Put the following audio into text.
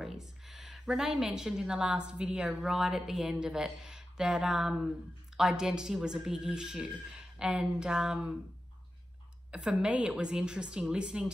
Renae mentioned in the last video right at the end of it that identity was a big issue. And for me, it was interesting listening